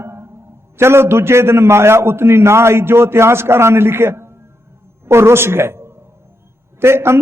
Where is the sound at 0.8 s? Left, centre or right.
Right.